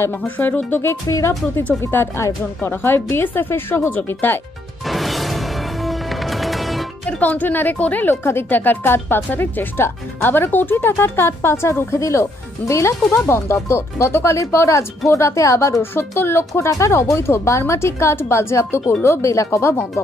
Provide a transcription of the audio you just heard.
মহাশয়ের উদ্যোগে ক্রীড়া প্রতিযোগিতার আয়োজন করা হয় বিএসএফ এর সহযোগিতায়। কন্টেনারে করে লক্ষাধিক টাকার কাঠ পাচারের চেষ্টা, আবার কোটি টাকার কাঠ পাচার রুখে দিল বেলাকোবা বন দপ্তর। গতকালের পর আজ ভোর রাতে আবারও 70 লক্ষ টাকার অবৈধ বার্মাটিক কাঠ বাজেয়াপ্ত করল বেলাকোবা বন।